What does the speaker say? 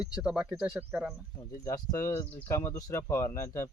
इच्छिता बाकीच्या शेतकऱ्यांना? म्हणजे जास्त रिकामं दुसऱ्या फवारण्या.